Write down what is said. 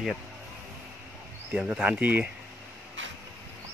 เฮ็ด เตรียมสถานที่